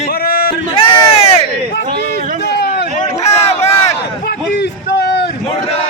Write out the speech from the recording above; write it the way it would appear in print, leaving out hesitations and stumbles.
Pakistan मुर्दाबाद! पाकिस्तान.